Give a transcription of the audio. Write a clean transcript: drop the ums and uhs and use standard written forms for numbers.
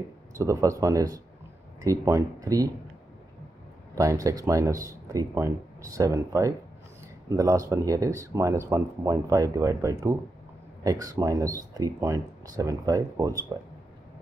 So the first one is 3.3 times x minus 3.75, and the last one here is minus 1.5 divided by 2 x minus 3.75 whole square.